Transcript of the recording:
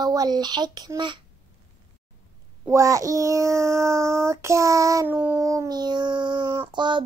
والحكمة وإن كانوا من قبل.